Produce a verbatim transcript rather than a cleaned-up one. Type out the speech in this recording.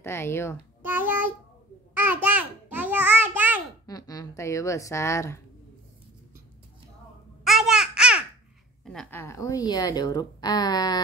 Tayo. Tayo adan. Tayo adan. Mm-mm, tayo besar. Ada A. Mana A? Oh iya, ada huruf A.